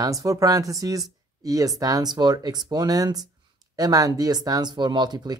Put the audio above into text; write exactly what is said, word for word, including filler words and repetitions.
Stands for parentheses, E stands for exponent, M and D stands for multiplication.